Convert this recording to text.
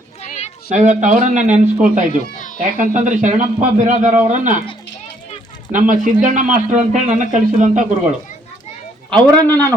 ನಾವಿವತ್ತು ಅವರನ್ನು ನೆನೆಸ್ಕೊಳ್ತಾ ಇದ್ದೀವಿ. ಯಾಕಂತಂದ್ರೆ ಶರಣಪ್ಪ ಬಿರಾದರ್ ಅವರನ್ನು ನಮ್ಮ ಸಿದ್ದಣ್ಣ ಮಾಸ್ಟರ್ ಅಂತೇಳಿ ನನಗೆ ಕಲಿಸಿದಂಥ ಗುರುಗಳು. ಅವರನ್ನು ನಾನು.